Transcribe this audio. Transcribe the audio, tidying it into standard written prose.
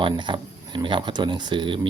นะครับ เห็นไหมครับว่าตัวหนังสือมี